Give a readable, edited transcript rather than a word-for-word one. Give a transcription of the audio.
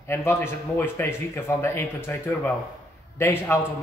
En wat is het mooie specifieke van de 1.2 turbo? Deze auto.